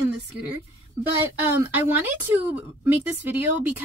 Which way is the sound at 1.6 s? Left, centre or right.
Centre.